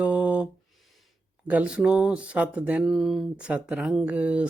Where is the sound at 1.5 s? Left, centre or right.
Right.